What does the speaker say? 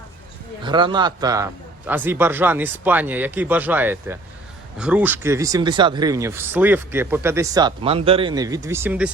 Граната, Азербайджан, Іспанія, який бажаєте. Грушки 80 гривнів, сливки по 50, мандарини від 80.